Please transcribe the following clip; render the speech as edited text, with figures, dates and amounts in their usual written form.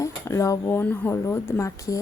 লবণ হলুদ মাখিয়ে।